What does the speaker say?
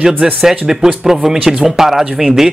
Dia 17, depois provavelmente eles vão parar de vender.